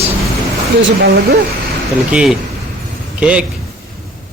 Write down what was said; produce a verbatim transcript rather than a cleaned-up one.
এসব ভালো লাগবে। তাহলে কি কেক?